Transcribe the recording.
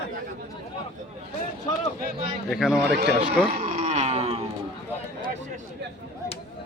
এখানেও আরেকটি আসলো।